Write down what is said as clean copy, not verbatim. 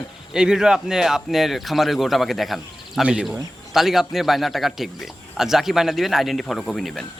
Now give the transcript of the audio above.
এই ভিডিও আপনি আপনার খামারের গরুটা আমাকে দেখান, আমি নিব। তাহলে আপনি বায়নার টাকা ঠেকবে। আর যাকে বায়না দিবেন আইডেন্টি ফটোকপি নেবেন।